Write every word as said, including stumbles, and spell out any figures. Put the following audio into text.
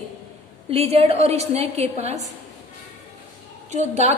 Lizard और snake के पास जो दांत।